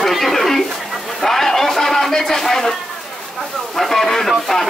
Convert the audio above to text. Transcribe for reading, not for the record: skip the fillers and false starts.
袂著你。来，乌胶肉要切开两，啊，大尾200。